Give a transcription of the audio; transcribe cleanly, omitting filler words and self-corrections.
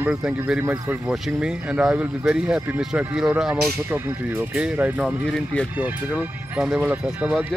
Thank you very much for watching me, and I will be very happy. Mr. Akil Ora, I'm also talking to you, okay? Right now I'm here in THQ Hospital, Tandlianwala, Faisalabad.